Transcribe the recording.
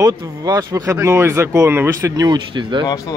Вот ваш выходной законный, вы же сегодня не учитесь, да? Ну, а что?